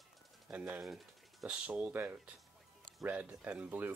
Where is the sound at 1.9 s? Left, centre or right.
Right.